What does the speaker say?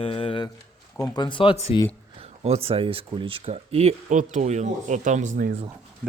Компенсації. Оце є кулічка. І ото, отам знизу.